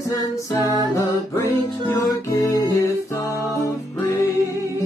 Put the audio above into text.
And celebrate your gift of grace.